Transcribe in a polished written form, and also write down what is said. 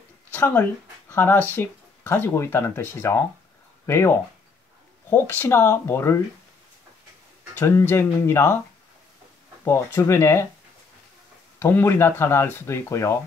창을 하나씩 가지고 있다는 뜻이죠. 왜요? 혹시나 모를 전쟁이나 뭐 주변에 동물이 나타날 수도 있고요.